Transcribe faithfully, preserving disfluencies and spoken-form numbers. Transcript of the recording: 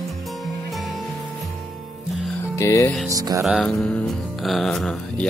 Oke, sekarang uh, ya.